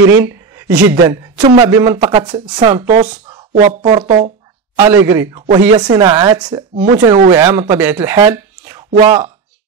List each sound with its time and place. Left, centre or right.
0.1 s a sound: centre
1.0 s speech: centre
2.9 s speech: right
4.7 s speech: centre